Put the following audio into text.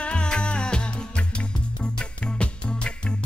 (no speech)